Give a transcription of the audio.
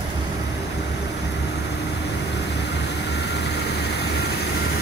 (no speech)